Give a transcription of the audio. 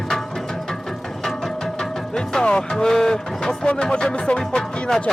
No i co? Osłony możemy sobie podpinać.